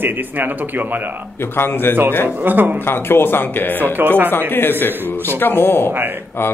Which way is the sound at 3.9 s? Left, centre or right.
Right.